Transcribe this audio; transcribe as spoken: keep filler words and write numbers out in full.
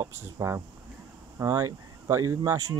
As well. Alright, but you're mashing.